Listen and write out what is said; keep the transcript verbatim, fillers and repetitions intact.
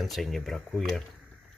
Więcej nie brakuje.